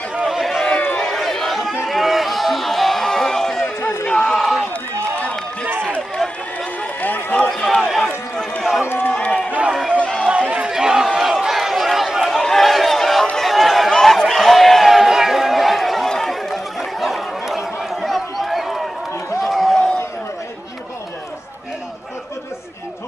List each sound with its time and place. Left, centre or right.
0.1 s run: centre
0.7 s run: centre
1.9 s a sound: centre
5.7 s run: right
5.9 s run: centre
7.5 s run: centre
8.8 s run: left
9.1 s run: centre
9.7 s crowd: centre
9.9 s run: centre
10.2 s run: centre
10.7 s crowd: centre
12.4 s a sound: centre